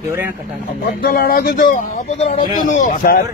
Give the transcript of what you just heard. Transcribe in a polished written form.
ఎవరైనా కట్టాల్సిందే. అబద్ధాలు ఆడొద్దు, అబద్ధాలు ఆడొద్దు నువ్వు. సార్.